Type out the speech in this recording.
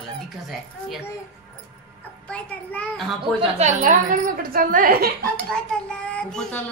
दिक्कत है। हाँ, ऊपर चल रहा है, आंगन में चल रहा है। ऊपर चल।